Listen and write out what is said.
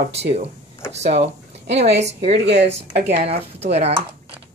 Too. So, anyways, here it is. Again, I'll put the lid on.